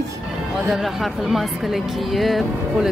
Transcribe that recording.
Odamlar har xil maskalar kiyib, qo'lida.